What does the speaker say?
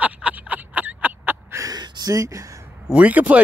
See, we could play.